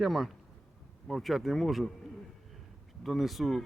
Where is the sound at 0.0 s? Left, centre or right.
Centre.